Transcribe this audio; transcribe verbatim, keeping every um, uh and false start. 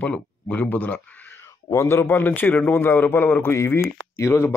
రూపాయలు ముగింపు ధర. వంద రూపాయల నుంచి రెండు వందల యాభై రూపాయల వరకు ఇవి ఈరోజు.